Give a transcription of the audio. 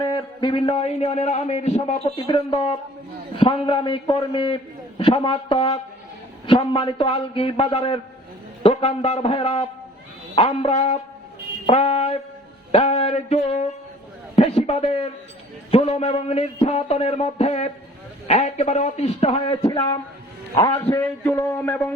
বিভিন্ন ইউনিয়নের আমির সভাপতিবৃন্দ, সংগ্রামী কর্মী, সমর্থক, সম্মানিত আলগী বাজারের দোকানদার ভাইরা, আমরা প্রায় 1.5 যুগ ফেসিবাদের জুলুম এবং নির্যাতনের মধ্যে একেবারে অতিষ্ঠ হয়েছিলাম। আর সেই জুলুম এবং